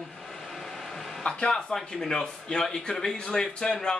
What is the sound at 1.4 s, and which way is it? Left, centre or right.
Speech, left.